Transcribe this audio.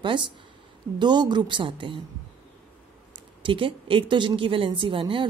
पास दो ग्रुप्स आते हैं, ठीक है, एक तो जिनकी वैलेंसी 1 है और